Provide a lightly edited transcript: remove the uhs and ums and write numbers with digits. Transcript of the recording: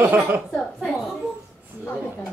そう。